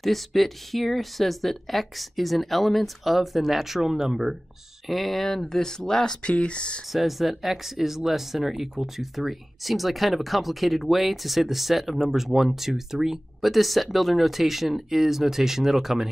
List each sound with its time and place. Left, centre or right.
0.0 s speech: centre
6.2 s speech: left
6.9 s speech: centre